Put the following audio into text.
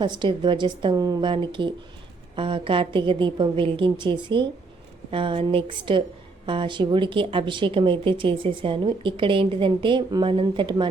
First ధ్వజస్తంభానికి Karthika దీపం వెలిగించేసి next శివుడికి అభిషేకం అయితే చేసేసాను. ఇక్కడ ఏంటిదంటే మనంతట.